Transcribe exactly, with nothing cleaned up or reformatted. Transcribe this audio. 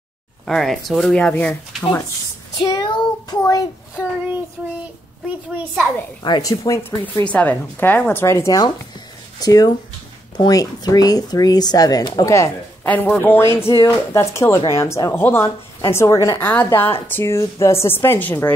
All right, so what do we have here? How much? It's two point three three three three seven. All right, two point three three seven. Okay, let's write it down. two point three three seven. Okay, and we're going to, that's kilograms. And hold on. And so we're gonna add that to the suspension bridge.